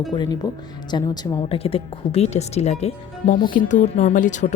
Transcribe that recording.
করে নিব, যেন হচ্ছে মোমোটা খেতে খুবই টেস্টি লাগে। মোমো কিন্তু নর্মালি ছোট।